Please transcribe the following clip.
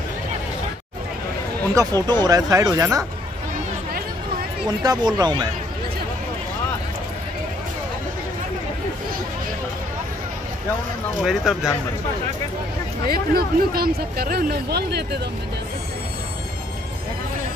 उनका फोटो हो रहा है, साइड हो जाना। उनका बोल रहा हूँ मैं। मेरी तरफ ध्यान मत। अपनो अपनो काम सब कर रहे हो, बोल देते तो मैं।